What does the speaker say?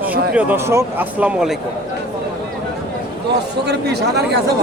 সুপ্রিয় দর্শক, আসসালামু আলাইকুম। দর্শকের 20,000 গেছে।